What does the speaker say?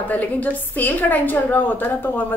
है, लेकिन जब सेल का टाइम चल रहा होता है ना तो और।